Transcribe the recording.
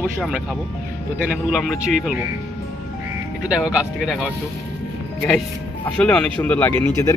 অবশ্যই আমরা খাবো। তো দেন এখন ওগুলো আমরা ছিঁড়ে ফেলবো। একটু দেখো, কাছ থেকে দেখাও একটু গাইস, আসলে অনেক সুন্দর লাগে নিজেদের।